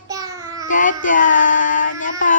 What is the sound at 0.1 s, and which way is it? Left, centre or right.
Child singing, centre.